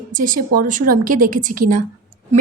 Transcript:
যে সে পরশুরামকে দেখেছে কিনা।